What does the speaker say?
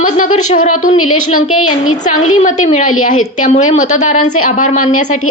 अहमदनगर शहरातून निलेश लंके यांनी चांगली मते मिळाली आहेत, त्यामुळे मतदारांचे आभार मानण्यासाठी.